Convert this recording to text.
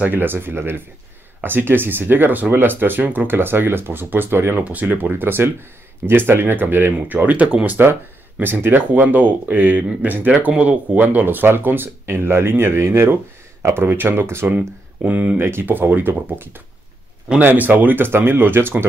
Águilas de Filadelfia. Así que si se llega a resolver la situación, creo que las Águilas, por supuesto, harían lo posible por ir tras él y esta línea cambiaría mucho. Ahorita como está, me sentiría cómodo jugando a los Falcons en la línea de dinero, aprovechando que son un equipo favorito por poquito. Una de mis favoritas también, los Jets contra